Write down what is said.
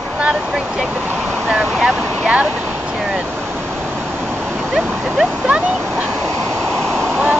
This is not a spring check the bikinis are. We happen to be out at the beach here, and is this sunny? Well,